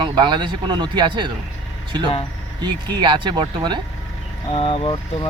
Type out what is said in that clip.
বাংলাদেশে কোনো নথি আছে তো? ছিল? হ্যাঁ। কি কি আছে বর্তমানে? বর্তমানে।